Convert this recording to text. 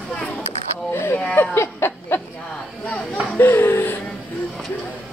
Oh, yeah. Maybe not.